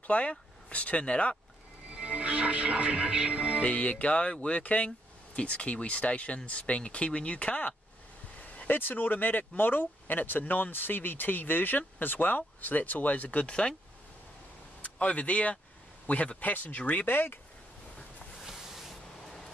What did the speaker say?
Player. Just turn that up. Such loveliness. There you go, working. Gets Kiwi stations, being a Kiwi new car. It's an automatic model and it's a non-CVT version as well, so that's always a good thing. Over there we have a passenger airbag.